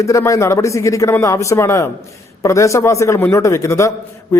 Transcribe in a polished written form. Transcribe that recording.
അടിയന്തരമായി നടപടി സ്വീകരിക്കണമെന്ന ആവശ്യമാണ് പ്രദേശവാസികൾ മുന്നോട്ട് വെക്കുന്നത്.